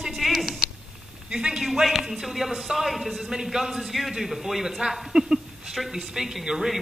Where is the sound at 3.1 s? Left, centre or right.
Centre.